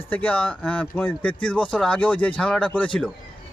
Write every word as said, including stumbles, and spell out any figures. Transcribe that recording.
থেকে তেত্রিশ বছর আগেও যে ঝামেলাটা করেছিল।